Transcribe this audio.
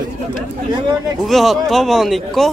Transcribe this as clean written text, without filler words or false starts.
Бу bir hatta van ikko.